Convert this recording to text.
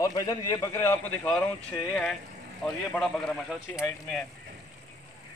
और भाईजान ये बकरे आपको दिखा रहा हूँ 6 हैं और ये बड़ा बकरा माशाअल्लाह अच्छी हाइट में है।